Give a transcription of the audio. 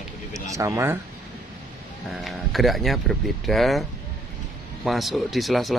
Sama. Nah, geraknya berbeda. Masuk di sela-sela.